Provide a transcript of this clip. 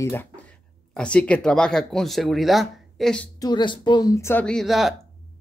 Así que trabaja con seguridad, es tu responsabilidad.